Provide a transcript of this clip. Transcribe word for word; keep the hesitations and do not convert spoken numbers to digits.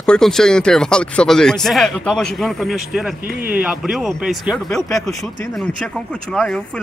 O que aconteceu aí no intervalo que precisa fazer isso? Pois é, eu tava jogando com a minha chuteira aqui, abriu o pé esquerdo, bem o pé que eu chuto ainda, não tinha como continuar. Eu fui